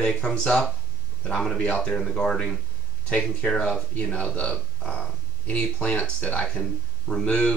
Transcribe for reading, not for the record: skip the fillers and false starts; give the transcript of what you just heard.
Day comes up, that I'm going to be out there in the garden taking care of, you know, the any plants that I can remove.